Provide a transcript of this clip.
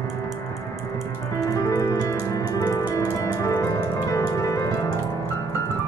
(no speech)